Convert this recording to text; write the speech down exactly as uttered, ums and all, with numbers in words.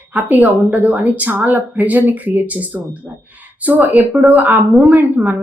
హ్యాపీగా ఉండదు అని చాలా ప్రెషర్ని క్రియేట్ చేస్తూ ఉంటున్నారు. సో ఎప్పుడు ఆ మూమెంట్ మనం.